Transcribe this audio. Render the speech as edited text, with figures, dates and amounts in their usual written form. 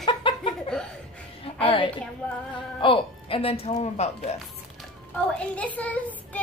All right. Camera. Oh, and then tell them about this. Oh, and this is the